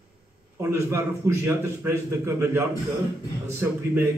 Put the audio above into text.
On es va refugiar després de que Mallorca, el seu primer.